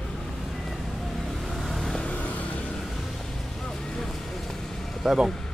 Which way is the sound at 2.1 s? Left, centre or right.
Left.